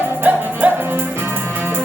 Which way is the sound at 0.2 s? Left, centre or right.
Right.